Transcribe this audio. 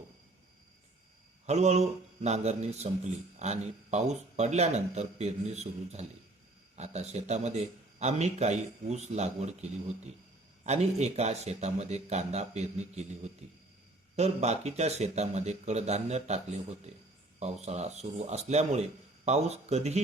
हळूहळू नांगरणी संपली आणि पाऊस पडल्यानंतर पेरणी सुरू झाली. आता शेतामध्ये आम्ही काही ऊस लागवड केली होती आणि एका शेतामध्ये कांदा पेरणी केली होती, तर बाकीच्या शेतामध्ये कडधान्य टाकले होते. पावसाळा सुरू असल्यामुळे पाऊस कधीही.